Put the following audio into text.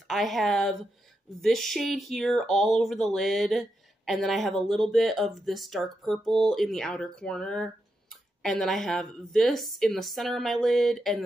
I have this shade here all over the lid, and then I have a little bit of this dark purple in the outer corner, and then I have this in the center of my lid, and